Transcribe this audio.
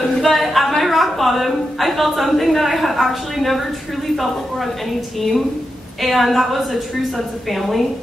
But at my rock bottom, I felt something that I had actually never truly felt before on any team, and that was a true sense of family.